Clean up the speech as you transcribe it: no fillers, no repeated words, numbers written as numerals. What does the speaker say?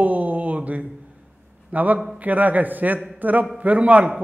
Navagraha சேத்திர Perumal.